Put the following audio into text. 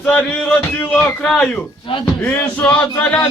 Цар Ірод цілого краю, іншого царя.